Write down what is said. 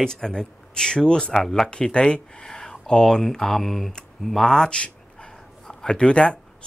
And then choose a lucky day on March. I do that.